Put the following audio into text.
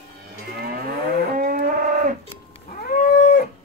(no speech)